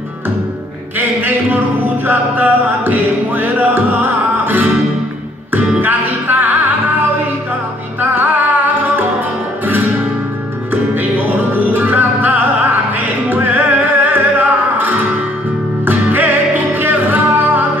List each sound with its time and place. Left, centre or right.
0.9 s a man's voice: right
2.0 s music: right
5.8 s music: right
8.0 s music: right
11.5 s music: right